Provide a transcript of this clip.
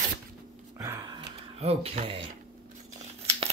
Okay.